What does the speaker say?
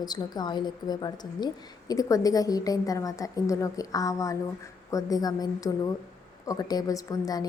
వెజ్లోకి oil ఎక్కువే పడుతుంది. ఇది కొద్దిగా హీట్ అయిన తర్వాత ఇందులోకి ఆవాలు, కొద్దిగా మెంతులు, 1 టేబుల్ స్పూన్.